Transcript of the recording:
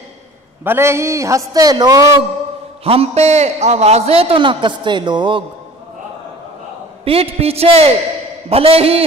भले ही हंसते लोग, हम पे आवाज़ें तो ना कसते लोग। पीठ पीछे भले ही।